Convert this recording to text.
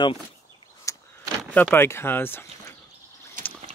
Now, that bag has